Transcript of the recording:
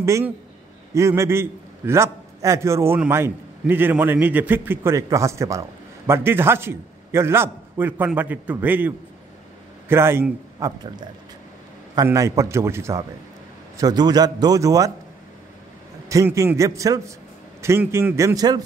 Being, you may be laugh at your own mind. নিজের মনে নিজে ফিক ফিক করে একটু হাসতে পারো। But this হাসি, your laugh will convert it to very crying after that. কান্নায় পর্যবসিত হবে। So those who are thinking themselves.